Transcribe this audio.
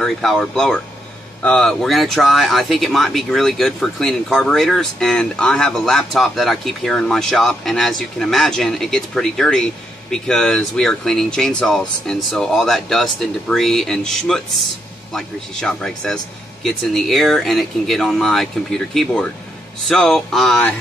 Battery powered blower. We're going to try, I think it might be really good for cleaning carburetors, and I have a laptop that I keep here in my shop, and as you can imagine, it gets pretty dirty because we are cleaning chainsaws, and so all that dust and debris and schmutz, like Greasy Shop Rag says, gets in the air and it can get on my computer keyboard. So I